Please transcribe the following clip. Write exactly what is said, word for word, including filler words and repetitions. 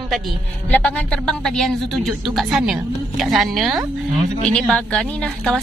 Tadi lapangan terbang tadi yang Zu tunjuk tu kat sana. Kat sana. Ini pagar ni lah kawasan.